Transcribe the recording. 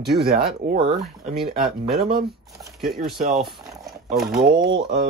Do that, or, I mean, at minimum, get yourself a roll